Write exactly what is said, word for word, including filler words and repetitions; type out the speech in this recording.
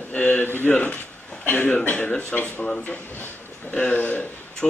E, biliyorum, görüyorum şeyleri, çalışmalarınızı. E, çoğu